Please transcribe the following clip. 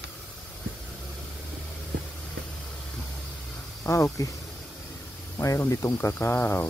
Ah, okay. Mayroon ditong kakao.